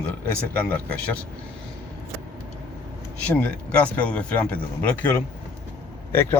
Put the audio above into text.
Resetlendi arkadaşlar. Şimdi gaz pedalı ve fren pedalını bırakıyorum. Ekran.